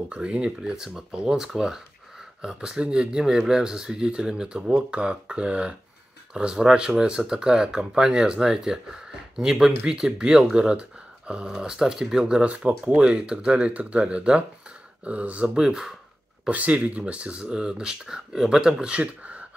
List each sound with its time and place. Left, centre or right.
0.1 s speech: right
0.6 s speech: centre; by 15.5 s right
15.5 s speech: centre
16.4 s speech: right